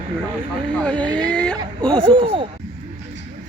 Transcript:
오, 오!